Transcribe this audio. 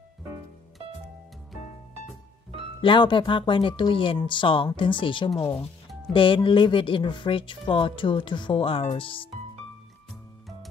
แล้วเอาไปพักไว้ในตู้เย็น 2-4 ชั่วโมง Then leave it in the fridge for 2 to 4 hours.